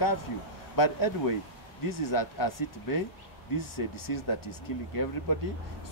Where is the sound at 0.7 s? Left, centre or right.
Left.